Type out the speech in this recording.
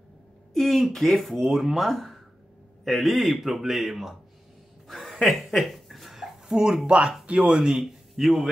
In che forma? È lì il problema. Furbacchioni.